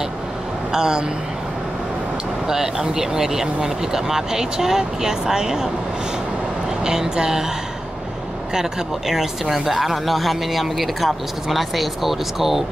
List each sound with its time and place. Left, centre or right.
0.7 s speech: centre
2.4 s speech: centre
6.8 s speech: centre
8.5 s speech: centre